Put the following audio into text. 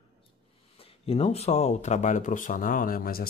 E não só o trabalho profissional, né, mas a